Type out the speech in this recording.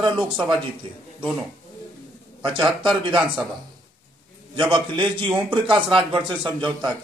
लोकसभा जीते दोनों, 75 विधानसभा। जब अखिलेश जी ओम प्रकाश राजभर से समझौता।